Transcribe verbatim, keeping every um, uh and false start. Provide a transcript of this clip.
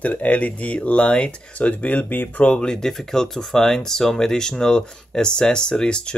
L E D light, so it will be probably difficult to find some additional accessories.